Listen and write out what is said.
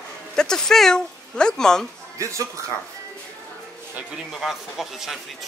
Dat te veel. Leuk man. Dit is ook wel gaaf. Ik weet niet meer waar het voor was. Het zijn van die